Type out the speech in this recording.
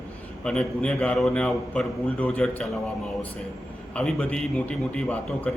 અને ગુનેગારોના ઉપર બુલડોઝર ચલાવવામાં આવશે. આવી બધી મોટી મોટી વાતો કરી.